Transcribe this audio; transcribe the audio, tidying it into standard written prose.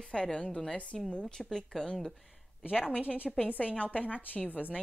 Proliferando, né, se multiplicando. Geralmente a gente pensa em alternativas, né?